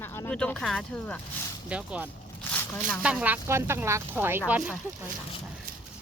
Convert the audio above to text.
อยู่ตรงขาเธออะ เดี๋ยวก่อน ถอยหลัง ตั้งหลักก่อนตั้งหลักถอยก่อน ถอยหลังไป